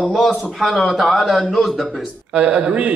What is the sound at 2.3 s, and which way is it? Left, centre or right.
Speech, right.